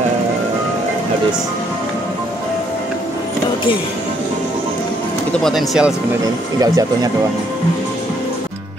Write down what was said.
Habis. Oke. Itu potensial sebenarnya, tinggal jatuhnya doang.